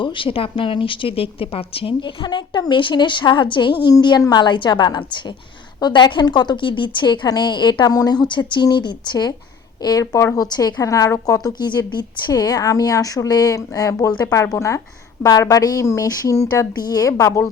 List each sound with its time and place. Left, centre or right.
0.0 s a woman's voice: left
8.6 s speech: left
10.0 s speech: left
10.4 s speech: left
12.3 s a woman's voice: left